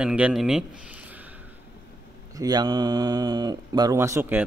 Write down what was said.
Shenzhen ini yang baru masuk ya.